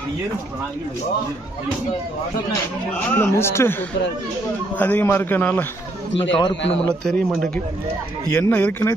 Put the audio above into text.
இல்லை, மிஸ்ட்டு அதிகமாக இருக்கனால இன்னும் கவர் பண்ண முடியல, தெரிய மாட்டேங்குது என்ன இருக்குன்னே.